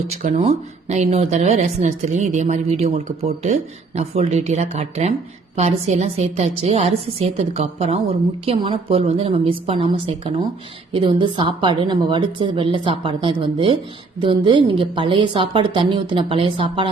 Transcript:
வச்சுக்கணும். நான் இன்னொரு தடவை ரேஷன் அரிசிலையும் இதே மாதிரி வீடியோ உங்களுக்கு போட்டு நான் ஃபுல் டீட்டெயிலாக காட்டுறேன். இப்போ அரிசியெல்லாம் சேர்த்தாச்சு. அரிசி சேர்த்ததுக்கு அப்புறம் ஒரு முக்கியமான பொருள் வந்து நம்ம மிஸ் பண்ணாமல் சேர்க்கணும். இது வந்து சாப்பாடு, நம்ம வடித்த வெள்ளை சாப்பாடு தான். இது வந்து நீங்கள் பழைய சாப்பாடு, தண்ணி ஊற்றின பழைய சாப்பாடாக.